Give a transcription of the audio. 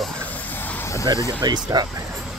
I better get laced up.